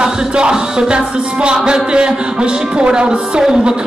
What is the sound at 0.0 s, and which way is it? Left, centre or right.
Music, right.